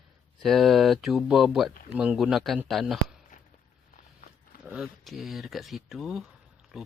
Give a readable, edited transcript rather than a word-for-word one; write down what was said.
Saya cuba buat menggunakan tanah. Okey, dekat situ.